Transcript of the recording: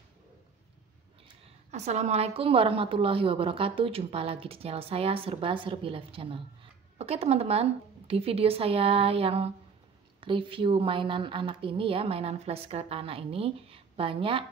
Assalamualaikum warahmatullahi wabarakatuh. Jumpa lagi di channel saya, Serba Serbi Life Channel. Oke teman-teman, di video saya yang review mainan anak ini ya, mainan flashcard anak ini, banyak